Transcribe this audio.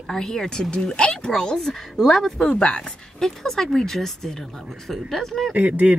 Are here to do April's Love with Food box. It feels like we just did a Love with Food, doesn't it? It did.